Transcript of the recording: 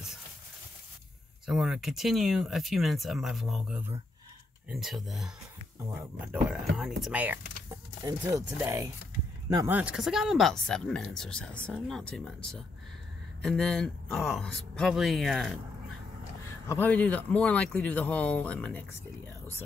So I want to continue a few minutes of my vlog over until the, I want to open my door. I need some air. Until today. Not much, because I got about 7 minutes or so, so not too much. So, and then, oh, probably, I'll probably do the, more likely do the haul in my next video. So.